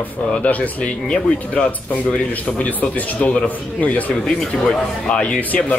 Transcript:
Даже если не будете драться, потом говорили, что будет 100 тысяч долларов, ну, если вы примете бой, а UFC.